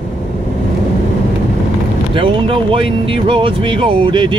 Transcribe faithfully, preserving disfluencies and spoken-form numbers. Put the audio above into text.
Down the windy roads we go, the